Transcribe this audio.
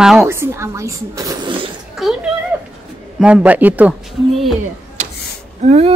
Mau. Ameisen. Mau itu. Nee.